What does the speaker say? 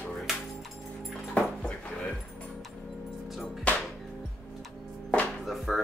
Story. Is it good? It's okay. The first.